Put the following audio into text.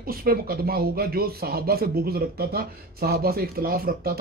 उस पर मुकदमा होगा जो सहाबा से बुग़्ज़ रखता था, सहाबा से इख्तलाफ रखता था।